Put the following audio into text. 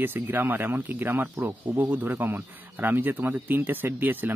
দিয়েছি গ্রামার, এমনকি গ্রামার পুরো হুবহু ধরে কমন। আর আমি যে তোমাদের তিনটে সেট দিয়েছিলাম।